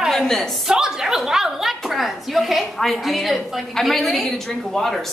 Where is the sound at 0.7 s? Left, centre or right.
Centre.